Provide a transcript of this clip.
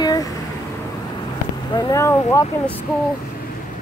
Here. Right now I'm walking to school.